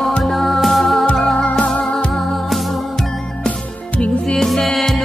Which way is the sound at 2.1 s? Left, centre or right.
Centre.